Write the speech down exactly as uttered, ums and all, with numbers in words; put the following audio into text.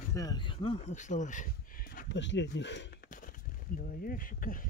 Так, ну, осталось последних два ящика.